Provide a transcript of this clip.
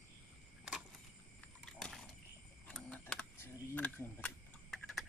ഇന്നത്തെ ചെറിയ ചെമ്പല്ലി.